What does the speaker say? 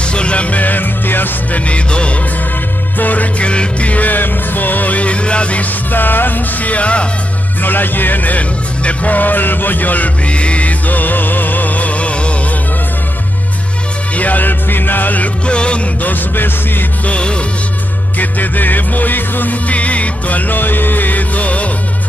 Solamente has tenido, porque el tiempo y la distancia no la llenen de polvo y olvido. Y al final con dos besitos que te dé muy juntito al oído.